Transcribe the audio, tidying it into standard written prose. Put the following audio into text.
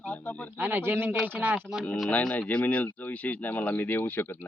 नाही, नाही, जमीन द्यायची नाही असं म्हणतात. नाही नाही, जमिनीचा विषयच नाही, मला मी देऊ शकत नाही.